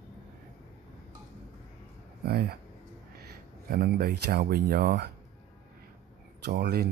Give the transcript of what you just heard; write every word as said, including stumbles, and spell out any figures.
Đây, khả năng đầy trào bình rồi. Cho lên.